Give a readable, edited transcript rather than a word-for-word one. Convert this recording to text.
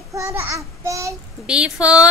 For apple. B for.